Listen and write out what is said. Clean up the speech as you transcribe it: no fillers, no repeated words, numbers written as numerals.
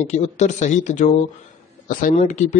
कि उत्तर सहित जो असाइनमेंट की।